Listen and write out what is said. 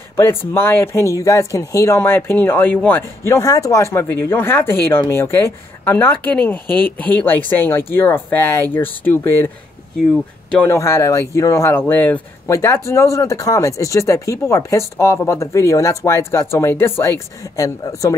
But it's my opinion. You guys can hate on my opinion all you want. You don't have to watch my video. You don't have to hate on me, okay? I'm not getting hate like saying, like, you're a fag, you're stupid, you don't know how to, like, you don't know how to live. Like, those are not the comments. It's just that people are pissed off about the video, and that's why it's got so many dislikes and so many.